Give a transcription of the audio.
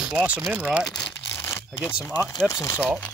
Blossom end rot, I get some Epsom salt.